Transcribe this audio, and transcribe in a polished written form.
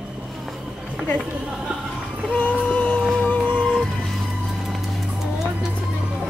Kita sini.